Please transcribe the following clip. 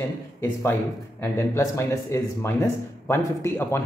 is 5, and then plus minus is minus 150 upon.